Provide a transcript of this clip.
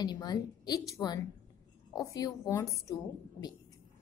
Animal each one of you wants to be.